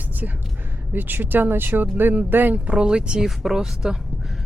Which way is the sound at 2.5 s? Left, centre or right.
Right.